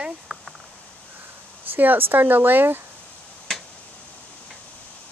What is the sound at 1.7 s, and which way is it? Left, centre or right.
Speech, right.